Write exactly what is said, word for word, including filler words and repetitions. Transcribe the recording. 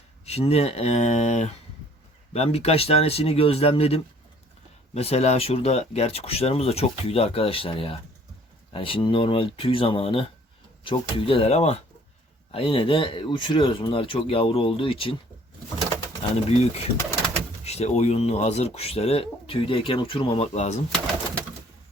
Şimdi ee, ben birkaç tanesini gözlemledim. Mesela şurada, gerçi kuşlarımız da çok tüylü arkadaşlar ya. Yani şimdi normal tüy zamanı çok tüydeler ama yine de uçuruyoruz. Bunlar çok yavru olduğu için. Yani büyük işte oyunlu hazır kuşları tüydeyken uçurmamak lazım.